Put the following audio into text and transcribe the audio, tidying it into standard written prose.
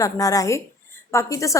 लागणार आहे. बाकी तर.